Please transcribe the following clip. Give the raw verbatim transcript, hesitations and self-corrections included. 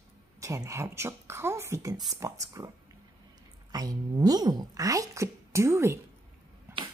Can help your confidence sports group. I knew I could do it.